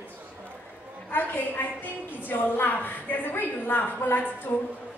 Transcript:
Okay, I think it's your laugh. There's a way you laugh, Bolatito.